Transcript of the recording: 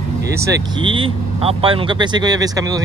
Esse aqui, rapaz, eu nunca pensei que eu ia ver esse caminhãozinho.